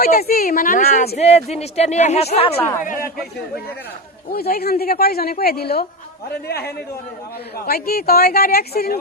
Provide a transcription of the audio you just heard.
কইতাছি, মানে আমি শুনছি। না, যে জিনিসটা নিয়ে হ্যাঁ চালা। ওই যে ওইখান থেকে কয়জনে কয়ে দিল, কয় কি কয় গাড়ি অ্যাক্সিডেন্ট।